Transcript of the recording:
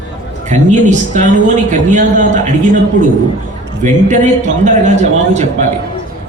కన్యనిస్తాను అని కన్యాదాత అడిగినప్పుడు వెంటనే తొందరగా జవాబు చెప్పాలి.